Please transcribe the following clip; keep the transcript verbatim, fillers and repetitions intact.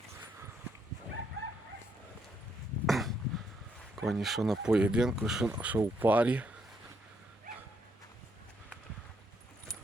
Коні що на поєдинку, що, що в парі.